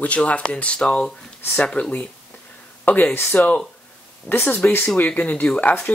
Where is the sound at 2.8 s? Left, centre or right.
Left.